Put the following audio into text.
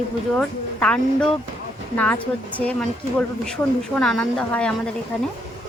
পুজোর তাণ্ডব নাচ হচ্ছে, মানে কি বলবো, ভীষণ ভীষণ আনন্দ হয় আমাদের এখানে।